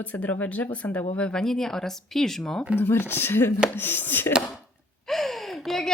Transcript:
Cedrowe, drzewo sandałowe, wanilia oraz piżmo. Numer 13. Jak